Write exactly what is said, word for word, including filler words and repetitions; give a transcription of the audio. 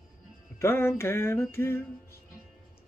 A tongue and a kiss.